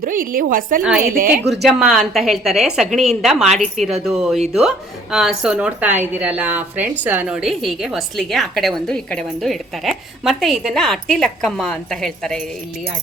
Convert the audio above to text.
ಇಲ್ಲಿ ಹೊಸಲ್ ಇದಕ್ಕೆ ಗುರ್ಜಮ್ಮ ಅಂತ ಹೇಳ್ತಾರೆ, ಸಗಣಿಯಿಂದ ಮಾಡಿಟ್ಟಿರೋದು ಇದು. ಸೊ ನೋಡ್ತಾ ಇದ್ದೀರಲ್ಲ ಫ್ರೆಂಡ್ಸ್, ನೋಡಿ ಹೀಗೆ ಹೊಸಲಿಗೆ ಆ ಕಡೆ ಒಂದು ಈ ಕಡೆ ಒಂದು ಇಡ್ತಾರೆ. ಮತ್ತೆ ಇದನ್ನ ಅಟ್ಟಿಲಕ್ಕಮ್ಮ ಅಂತ ಹೇಳ್ತಾರೆ ಇಲ್ಲಿ.